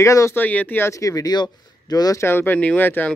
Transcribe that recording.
ठीक है दोस्तों, ये थी आज की वीडियो। जो दोस्त चैनल पर न्यू है, चैनल।